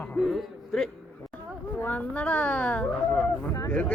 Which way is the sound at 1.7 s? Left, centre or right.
Centre.